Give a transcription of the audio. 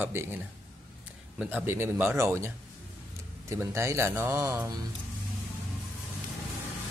Hộp điện này nè, mình hộp điện này mình mở rồi nha, thì mình thấy là nó.